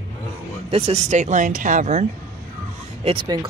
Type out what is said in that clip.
This is Stateline Tavern. It's been